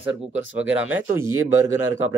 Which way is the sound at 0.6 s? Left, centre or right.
Centre.